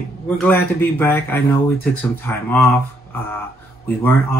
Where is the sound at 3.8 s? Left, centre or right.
Centre.